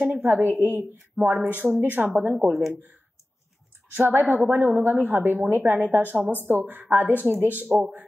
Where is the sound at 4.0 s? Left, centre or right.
Right.